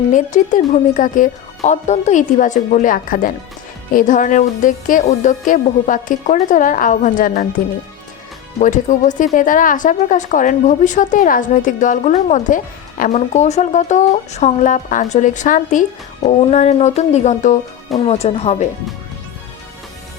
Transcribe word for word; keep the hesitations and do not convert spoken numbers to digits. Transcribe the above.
নেতৃত্বের ভূমিকাকে অত্যন্ত ইতিবাচক বলে আখ্যা দেন। এই ধরনের উদ্যোগকে উদ্যোগকে বহুপাক্ষিক করে তোলার আহ্বান জানান তিনি। বৈঠকে উপস্থিত নেতারা আশা প্রকাশ করেন, ভবিষ্যতে রাজনৈতিক দলগুলোর মধ্যে এমন কৌশলগত সংলাপ আঞ্চলিক শান্তি ও উন্নয়নের নতুন দিগন্ত উন্মোচন হবে।